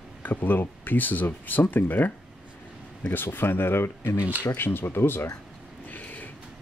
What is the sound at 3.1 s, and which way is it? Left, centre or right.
Speech, left.